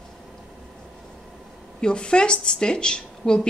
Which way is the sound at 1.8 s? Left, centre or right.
Centre.